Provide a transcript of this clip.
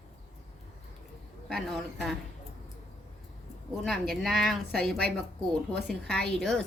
ปั้นออกแล้วก็ อูน้ำยานางใส่ใบมะกรูดหัวสิงไคเด้อ